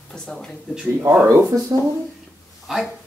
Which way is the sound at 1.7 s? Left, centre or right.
Right.